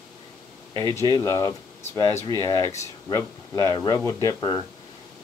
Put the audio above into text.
AJ Love, Spaz Reacts, Rebel Dipper.